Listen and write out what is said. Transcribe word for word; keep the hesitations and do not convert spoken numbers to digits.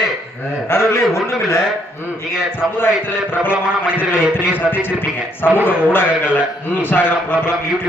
நடுவர்களே, ஒண்ணுமில்ல. நீங்க சமுதாயத்துல பிரபலமான மனிதர்களை எத்தனையோ சந்திச்சிருப்பீங்க சமூக ஊடகங்கள்ல, இன்ஸ்டாகிராம் பிரபலம், யூடியூப்.